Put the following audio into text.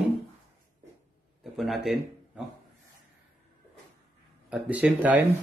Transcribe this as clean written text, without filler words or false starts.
Ito po natin, no? At the same time,